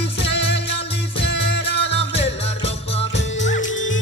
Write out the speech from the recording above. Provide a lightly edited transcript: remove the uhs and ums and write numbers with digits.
6 alli sera, damme la roba mia.